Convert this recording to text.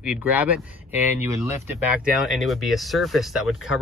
You'd grab it and you would lift it back down, and it would be a surface that would cover.